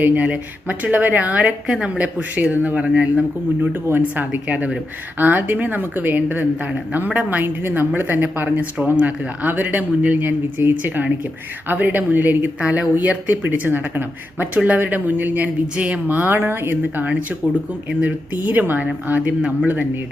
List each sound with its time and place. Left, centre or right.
0.0 s a woman's voice: right
3.6 s a woman's voice: right